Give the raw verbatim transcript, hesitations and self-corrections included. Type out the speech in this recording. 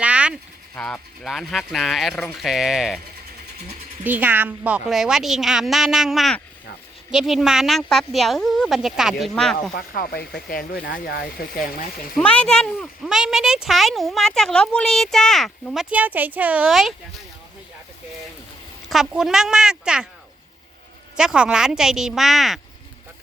ร้าน ครับ ร้านฮักนาแอดร่องแค ดีงามบอกเลยว่าดีงามน่านั่งมาก ครับ ยายพินมานั่งแป๊บเดียวเออบรรยากาศดีมาก เดี๋ยวเอาฟักข้าวไปไปแกงด้วยนะยายเคยแกงไหมแกง ไม่ท่านไม่ไม่ได้ใช้หนูมาจากลพบุรีจ้าหนูมาเที่ยวเฉย จะให้เอาให้ยายไปแกง ๆ ขอบคุณมาก ๆจ้ะเจ้าของร้านใจดีมาก